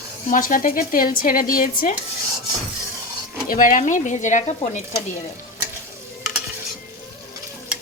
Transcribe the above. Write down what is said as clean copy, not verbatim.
মশলা থেকে তেল ছেড়ে দিয়েছে। এবার আমি ভেজে রাখা পনিরটা দিয়ে দেব।